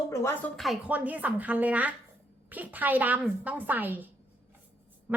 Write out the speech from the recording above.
หรือว่าซุปไข่ข้นที่สำคัญเลยนะ พริกไทยดำต้องใส่